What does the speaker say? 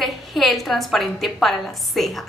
Gel transparente para las cejas.